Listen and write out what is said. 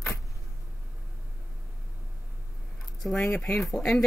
Delaying a painful ending.